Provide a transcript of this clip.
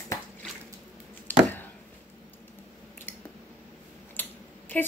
Tastes